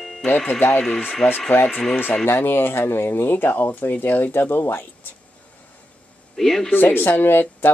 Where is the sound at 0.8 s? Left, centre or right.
Centre.